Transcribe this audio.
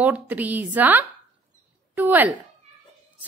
4 3s are 12.